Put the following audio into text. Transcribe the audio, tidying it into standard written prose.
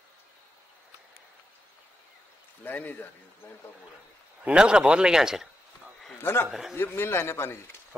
Line ही जा रही है, लाइन तो पूरा है। नल का बहुत लगे छे। ना ना, ये मेन लाइन है पानी की।